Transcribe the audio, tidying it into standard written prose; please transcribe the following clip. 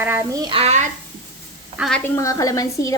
Marami at ang ating mga kalamansi na.